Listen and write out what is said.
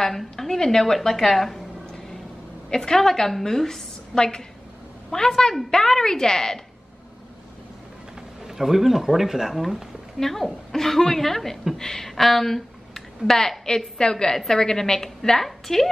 I don't even know what, like a, it's kind of like a mousse, like, why is my battery dead? Have we been recording for that long? No, we haven't. But it's so good. So we're going to make that too.